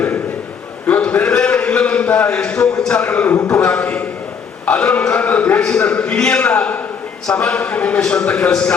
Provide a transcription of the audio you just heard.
ಇವತ್ತು ಬೇರೆ ಬೇರೆ ಇಲ್ಲದಂತಹ ಎಷ್ಟೋ ವಿಚಾರಗಳನ್ನು ಹುಟ್ಟು ಹಾಕಿ ಅದರ ಮುಖಾಂತರ ದೇಶದ ಕಿಡಿಯನ್ನ ಸಮಾಜಕ್ಕೆ ಬಿಂಬಿಸುವಂತ ಕೆಲಸ.